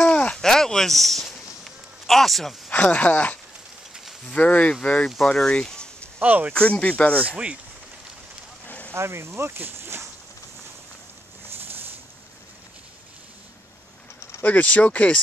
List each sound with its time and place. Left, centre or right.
0.0 s a sound: centre
2.0 s speech: centre
2.7 s speech: left
4.4 s speech: centre
6.2 s speech: right
6.5 s speech: centre
7.2 s speech: right
8.6 s a sound: left
8.9 s speech: right
14.4 s speech: left